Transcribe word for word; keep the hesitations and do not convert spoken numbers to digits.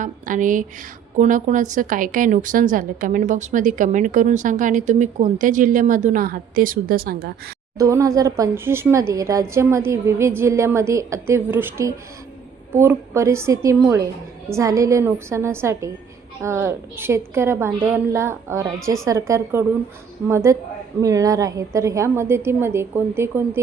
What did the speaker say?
आणि कुणाकुणाचं काय काय नुकसान झालं कमेंट बॉक्समध्ये कमेंट करून सांगा आणि तुम्ही कोणत्या जिल्ह्यामधून आहात ते सुद्धा सांगा. दोन हजार पंचवीसमध्ये राज्यामध्ये विविध जिल्ह्यामध्ये अतिवृष्टी, पूर परिस्थितीमुळे झालेल्या नुकसानासाठी शेतकऱ्या बांधवांना राज्य सरकारकडून मदत मिळणार आहे. तर ह्या मदतीमध्ये कोणते कोणते?